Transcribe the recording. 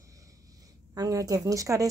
I'm gonna give Mishka this.